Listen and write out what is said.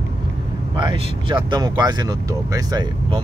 Mas já estamos quase no topo, é isso aí. Vamos.